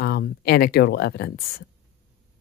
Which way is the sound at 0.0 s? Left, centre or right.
Left.